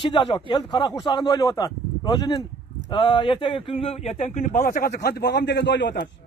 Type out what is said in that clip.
Да жок. Эл кара курсагын ойлоп атат. Өзүнүн эртеңки күнү бала чакасын кантип багам дегенди ойлоп атат.